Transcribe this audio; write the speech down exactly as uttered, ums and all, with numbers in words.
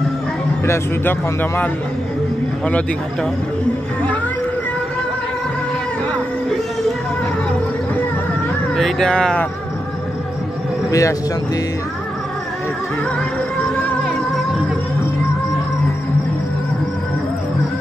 ଏଇଟା ସୁଧ କନ୍ଧମାଳ ହଳଦୀ ଘାଟ। ଏଇଟା ବି ଆସିଛନ୍ତି ଏଠି।